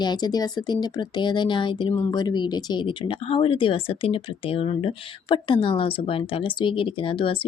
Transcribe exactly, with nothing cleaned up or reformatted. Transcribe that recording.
വെള്ളിയാഴ്ച ദിവസത്തിന്റെ പ്രത്യേകത ഞാൻ ഇതിനു മുമ്പ് ഒരു വീഡിയോ ചെയ്തിട്ടുണ്ട്. ആ ഒരു ദിവസത്തിന്റെ പ്രത്യേകത കൊണ്ട് പെട്ടെന്ന് അള്ളാഹു സുബ്ഹാനഹു വ തആല സ്വീകരിക്കുന്ന ദിവസം.